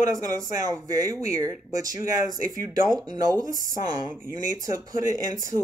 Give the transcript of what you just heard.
That's gonna sound very weird, but you guys, if you don't know the song, you need to put it into